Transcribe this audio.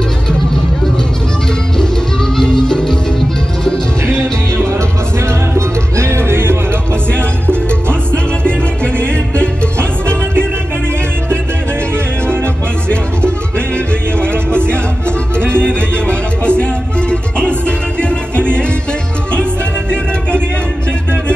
Te de llevar a pasear, te de llevar a pasear, hasta la tierra caliente, hasta la tierra caliente te de llevar a pasear, te de llevar a pasear, te de llevar a pasear, hasta la tierra caliente, hasta la tierra caliente te de.